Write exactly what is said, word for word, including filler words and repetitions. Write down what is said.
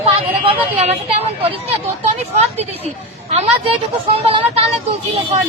পা ধরে বলবো, তুই আমার সাথে এমন করিস না, তোর তো আমি সব দিতেছি, আমার যেটুকু সম্বল আমার কানে তুলছিল।